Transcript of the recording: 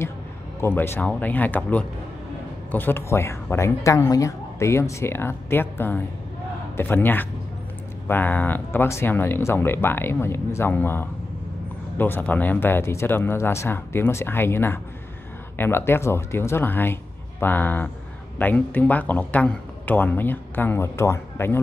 Côn 76 đánh hai cặp luôn, công suất khỏe và đánh căng mới nhá. Tí em sẽ test để phần nhạc và các bác xem là những dòng để bãi mà những dòng lô sản phẩm này em về thì chất âm nó ra sao, tiếng nó sẽ hay như nào. Em đã test rồi, tiếng rất là hay và đánh tiếng bát của nó căng tròn mới nhá, căng và tròn, đánh nó.